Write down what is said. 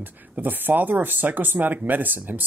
That the father of psychosomatic medicine himself.